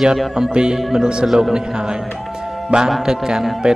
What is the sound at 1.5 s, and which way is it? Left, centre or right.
Speech, right.